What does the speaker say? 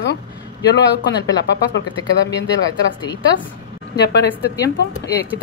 Yo lo hago con el pelapapas porque te quedan bien delgaditas las tiritas. Ya para este tiempo, quito.